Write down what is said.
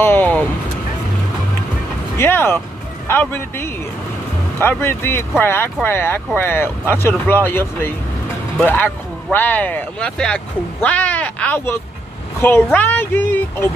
Yeah, I really did. I really did cry. I cried. I cried. I should have vlogged yesterday, but I cried. When I say I cried, I was crying over.